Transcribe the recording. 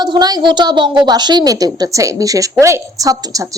আরাধনায় গোটা বঙ্গবাসী মেতে উঠেছে, বিশেষ করে ছাত্রছাত্রী।